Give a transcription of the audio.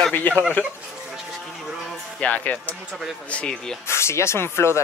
Ha pillado, bro. Pero es que skinny, bro. Ya, que. Da mucha pereza, ya. Sí, tío. Uf, si ya es un flow de